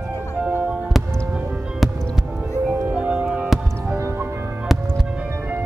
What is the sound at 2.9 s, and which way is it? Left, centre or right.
Music, centre.